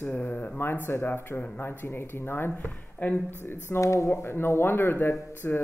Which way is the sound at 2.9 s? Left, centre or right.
Left.